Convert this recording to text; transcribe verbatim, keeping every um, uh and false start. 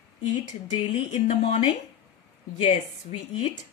Eat daily in the morning? Yes, we eat.